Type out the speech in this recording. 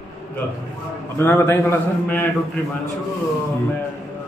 अपना नाम बताइए थोड़ा सा। मैं डॉक्टर हिमांशु, मैं।